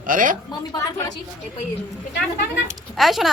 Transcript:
अरे। मम्मी पकड थोडीशी. এই শোনা।